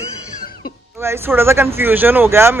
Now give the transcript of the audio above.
तो गाइस थोड़ा सा कंफ्यूजन हो गया।